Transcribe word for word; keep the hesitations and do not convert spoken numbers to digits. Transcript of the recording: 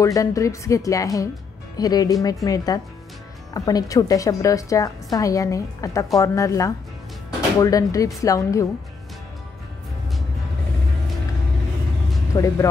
Golden drips घेतले आहे, हे readymade मिळतात. आपण एक छोट्याशा ब्रशच्या सहाय्याने आता कॉर्नरला गोल्डन ड्रिप्स लावून घेऊ. थोडे ब्रॉड.